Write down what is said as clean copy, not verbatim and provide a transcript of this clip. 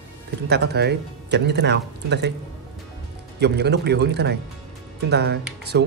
Thì chúng ta có thể chỉnh như thế nào? Chúng ta sẽ dùng những cái nút điều hướng như thế này. Chúng ta xuống.